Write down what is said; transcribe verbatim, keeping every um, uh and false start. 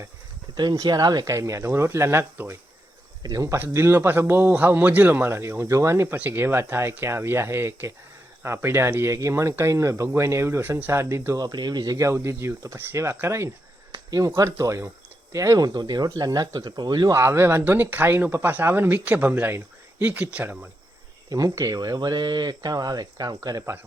ત્રણ ચાર આવે કાંઈ મેં, હું રોટલા નાખતો હોય એટલે હું પાછો દિલનો પાછો બહુ હાવ મોજીલો માણસ રહ્યો. હું જોવા નહીં પછી કે એવા થાય કે આ વ્યાહે કે આ પડ્યા રહીએ કે મને કંઈ ન હોય. ભગવાને એવડો સંસાર દીધો, આપણે એવડી જગ્યાઓ દીધી, તો પછી સેવા કરાય ને. એ હું કરતો હોય. હું તે આવ્યું તો તે રોટલા નાખતો હતો, પણ ઓલું આવે વાંધો નહીં ખાઈનું, પણ પાછા આવે ને વીખે ભમરાઈનું એ ખીચડ મને તે મૂકે એવો એ વરે કામ આવે કામ કરે પાછો.